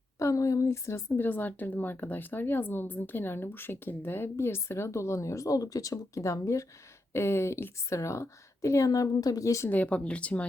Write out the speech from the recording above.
Ben oyamın ilk sırasını biraz arttırdım arkadaşlar. Yazmamızın kenarını bu şekilde bir sıra dolanıyoruz. Oldukça çabuk giden bir ilk sıra. Dileyenler bunu tabii yeşil de yapabilir çimen.